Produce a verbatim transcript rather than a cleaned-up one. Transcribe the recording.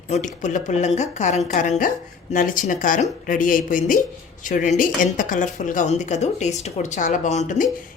నోటికి పుల్ల పుల్లంగా, కారం కారంగా నలిచిన కారం రెడీ అయిపోయింది. చూడండి, ఎంత కలర్ఫుల్గా ఉంది కదూ. టేస్ట్ కూడా చాలా బాగుంటుంది.